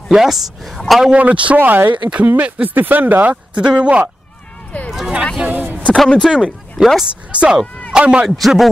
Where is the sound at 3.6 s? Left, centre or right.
Centre.